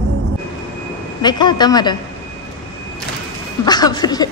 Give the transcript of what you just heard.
ଦେଖାଅ ତମର। ବାପରେ।